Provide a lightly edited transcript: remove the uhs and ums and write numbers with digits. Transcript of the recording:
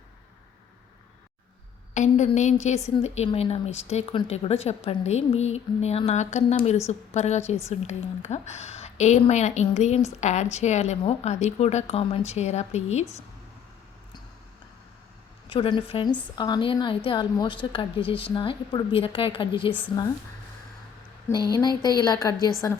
And నేను చేసింది ఏమైనా మిస్టేక్ ఉంటే కూడా చెప్పండి. నాకన్నా మీరు సూపర్గా చేస్తుంటే కనుక ఏమైనా ఇంగ్రీడియంట్స్ యాడ్ చేయాలేమో అది కూడా కామెంట్ చేయరా ప్లీజ్. చూడండి ఫ్రెండ్స్, ఆనియన్ అయితే ఆల్మోస్ట్ కట్ చేసేసిన. ఇప్పుడు బీరకాయ కట్ చేసేసిన. నేనైతే ఇలా కట్ చేస్తాను.